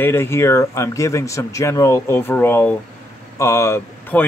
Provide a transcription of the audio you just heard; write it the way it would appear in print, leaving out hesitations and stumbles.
Data here. I'm giving some general overall point.